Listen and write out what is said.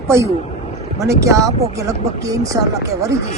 પપૈયું મને કે આપો કે લગભગ કે ઇન્શાલ્લાહ કે વરી જશે.